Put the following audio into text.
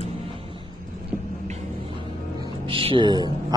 Shit.